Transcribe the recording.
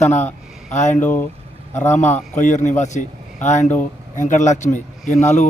And Rama Koyyuru నివాసి and Venkatalakshmi, ఈ నలుగురు.